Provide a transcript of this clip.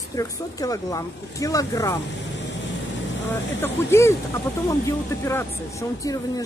300 килограмм. Это худеют, а потом вам делают операции. Шунтирование.